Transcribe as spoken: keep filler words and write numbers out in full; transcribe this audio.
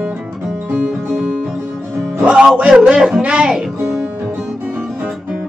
What will his name?